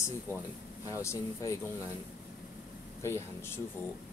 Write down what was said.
气管还有心肺功能可以很舒服。